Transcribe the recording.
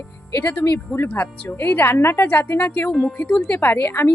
এটা তুমি ভুল ভাবছো। এই রান্নাটা যাতে না কেউ মুখে তুলতে পারে, আমি